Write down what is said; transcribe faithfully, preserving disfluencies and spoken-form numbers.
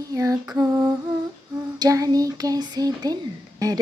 आँखों जाने कैसे दिल।